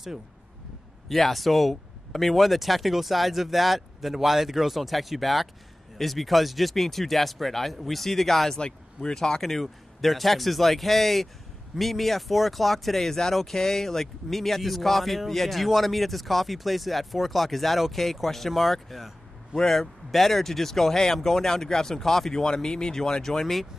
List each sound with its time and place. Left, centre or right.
1.0 s speech: centre
8.5 s speech: centre
9.4 s speech: centre
22.3 s speech: centre